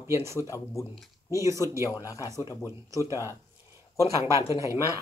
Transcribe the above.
เปลี่ยนชุดเอาบุญ มีอยู่ชุดเดียวล่ะค่ะ ชุดเอาบุญ ชุดคนข้างบ้านเพิ่นให้มา